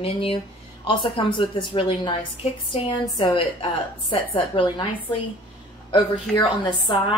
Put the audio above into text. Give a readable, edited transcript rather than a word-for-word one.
Menu. Also comes with this really nice kickstand, so it sets up really nicely. Over here on the side,